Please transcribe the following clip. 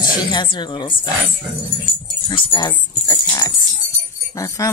She has her little spaz, her spaz attacks. But I finally